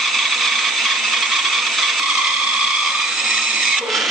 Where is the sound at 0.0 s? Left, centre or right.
Centre.